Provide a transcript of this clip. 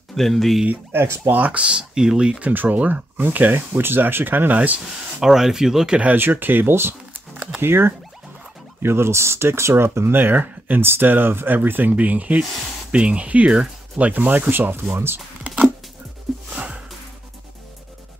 Than the Xbox Elite controller. Okay, which is actually kind of nice. All right, if you look, it has your cables here. Your little sticks are up in there instead of everything being here like the Microsoft ones.